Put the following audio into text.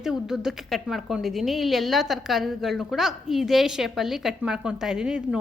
ಉದ್ದುದ್ದಕ್ಕೆ cut ಮಾಡ್ಕೊಂಡಿದ್ದೀನಿ. ಇಲ್ಲಿ ಎಲ್ಲ ತರಕಾರಿಗಳನ್ನು ಕೂಡ ಇದೇ ಶೇಪಲ್ಲಿ ಕಟ್ ಮಾಡ್ಕೊತಾ ಇದ್ದೀನಿ. ಇದು.